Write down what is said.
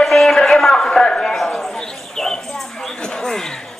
दुर्गे माँ खुश रखिए।